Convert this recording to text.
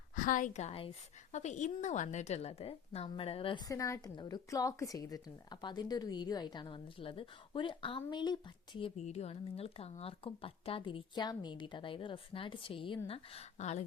Hi guys, അപ്പോൾ ഇന്ന് വന്നിട്ടുള്ളത് നമ്മുടെ റെസിനാർട്ടിന്റെ ഒരു ക്ലോക്ക് ചെയ്തിട്ടുണ്ട്. അപ്പോൾ അതിന്റെ ഒരു വീഡിയോ ആയിട്ടാണ് വന്നിട്ടുള്ളത്. ഒരു അമിളി പറ്റിയ വീഡിയോ ആണ്, നിങ്ങൾക്ക് ആർക്കും പറ്റാതിരിക്കാൻ വേണ്ടിയിട്ട്, അതായത് റെസിനാർട്ട് ചെയ്യുന്ന ആളുകൾ.